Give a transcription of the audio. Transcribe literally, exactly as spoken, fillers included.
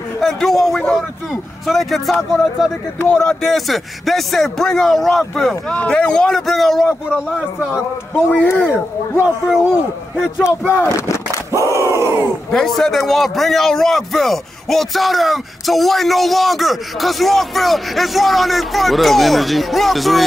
And do what we know to do so they can talk all that time, they can do all that dancing. They say bring out Rockville. They want to bring out Rockville the last time, but we here. Rockville who? Hit your back. They said they want to bring out Rockville. Well, tell them to wait no longer, because Rockville is right on their front What up, door. Energy? Rockville.